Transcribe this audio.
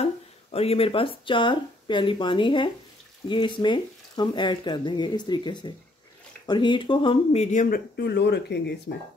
और ये मेरे पास 4 प्याली पानी है, ये इसमें हम ऐड कर देंगे इस तरीके से। और हीट को हम medium to low रखेंगे इसमें।